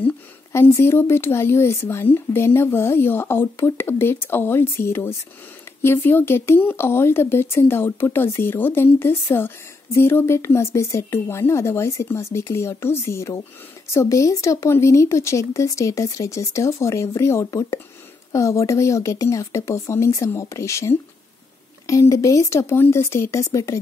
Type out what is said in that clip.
And 0 bit value is 1 whenever your output bits all zeros. If you're getting all the bits in the output are 0, then this 0 bit must be set to 1, otherwise it must be clear to 0. So based upon, we need to check the status register for every output, whatever you're getting after performing some operation. And based upon the status bit